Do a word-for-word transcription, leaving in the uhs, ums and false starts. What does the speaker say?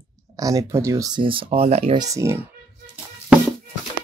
And it produces all that you're seeing.